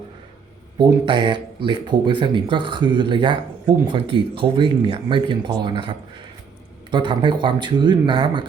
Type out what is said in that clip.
ปูนแตกเหล็กผุเป็นสนิมก็คือระยะหุ้มคอนกรีต covering เนี่ยไม่เพียงพอนะครับ ก็ทำให้ความชื้นน้ำ